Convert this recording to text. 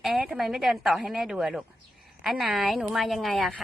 เอ๊ะทำไมไม่เดินต่อให้แม่ดูอะลูก อันไหนหนูมายังไงอะคะ